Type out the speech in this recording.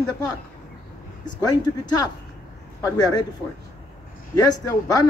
The park. It's going to be tough, but we are ready for it. Yes, they will ban.